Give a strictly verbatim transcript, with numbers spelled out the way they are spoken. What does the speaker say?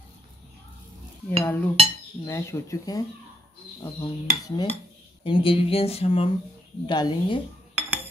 ये आलू मैश हो चुके हैं। अब हम इसमें इंग्रेडिएंट्स हम हम डालेंगे।